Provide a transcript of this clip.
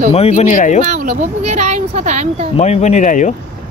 Mummy पनि राई हो? माउलो पो पुगेर आयौँ छ त हामी त। मम्मी पनि राई हो?